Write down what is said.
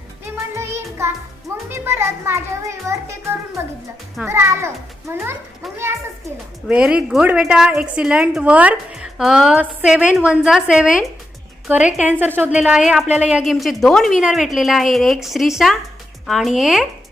मी म्हणलो, येईन का? मग मी परत माझ्या वहीवर ते करून बघितलं तर आलं, म्हणून मग मी असंच केलं. व्हेरी गुड बेटा, excellent work. 7 1 za 7, correct answer शोधलेला आहे. आपल्याला या गेमचे दोन विनर भेटलेले आहे, एक श्रीषा आणि एक.